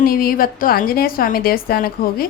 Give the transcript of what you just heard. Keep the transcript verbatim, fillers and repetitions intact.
ನೀವು ಇವತ್ತು ಆಂಜನೇಯ ಸ್ವಾಮಿ ದೇವಸ್ಥಾನಕ್ಕೆ ಹೋಗಿ.